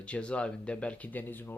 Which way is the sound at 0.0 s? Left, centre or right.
Centre.